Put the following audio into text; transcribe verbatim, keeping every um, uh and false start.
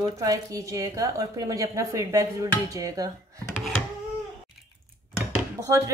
Try कीजिएगा और फिर मुझे अपना फीडबैक ज़रूर दीजिएगा। बहुत।